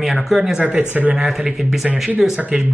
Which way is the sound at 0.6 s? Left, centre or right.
Right.